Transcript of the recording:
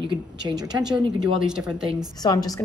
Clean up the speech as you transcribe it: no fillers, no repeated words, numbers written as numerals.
You can change retention, you can do all these different things. So I'm just gonna